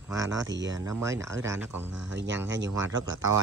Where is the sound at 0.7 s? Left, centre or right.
Centre.